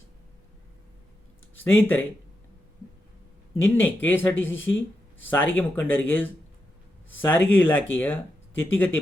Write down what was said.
ಸ್ನೇಹಿತರೆ, ನಿನ್ನೆ ಕೆಎಸ್ಆರ್ಟಿಸಿ ಸಾರಿಗೆ ಮುಖಂಡರಿಗೆ ಸಾರಿಗೆ ಇಲಾಖೆಯ ಸ್ಥಿತಿಗತಿ.